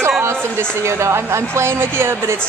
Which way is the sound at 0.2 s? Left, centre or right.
Right.